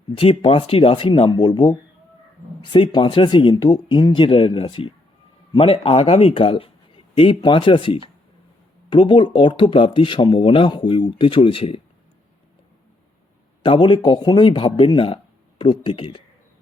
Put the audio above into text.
যে পাঁচটি রাশির নাম বলবো, সেই পাঁচ রাশি কিন্তু ইন জেনারেল রাশি, মানে আগামীকাল এই পাঁচ রাশির প্রবল অর্থপ্রাপ্তির সম্ভাবনা হয়ে উঠতে চলেছে। তা বলে কখনোই ভাববেন না প্রত্যেকের।